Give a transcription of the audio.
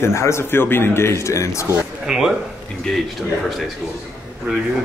And how does it feel being engaged and in school? And what? Engaged on your first day of school. Really good.